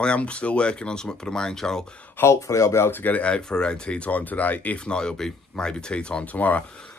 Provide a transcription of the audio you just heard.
I am still working on something for the main channel. Hopefully I'll be able to get it out for around tea time today. If not, it'll be maybe tea time tomorrow.